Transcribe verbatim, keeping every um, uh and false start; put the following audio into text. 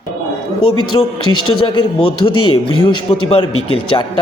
পবিত্র খ্রিস্টজাগের মধ্য দিয়ে বৃহস্পতিবার বিকেল চারটা।